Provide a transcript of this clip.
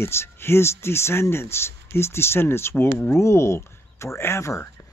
It's his descendants. His descendants will rule forever.